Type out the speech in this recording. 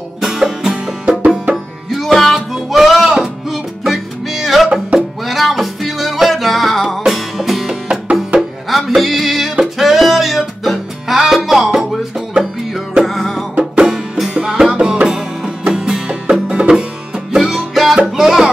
You are the one who picked me up when I was feeling way down. And I'm here to tell you that I'm always gonna be around. Mama, you got glory.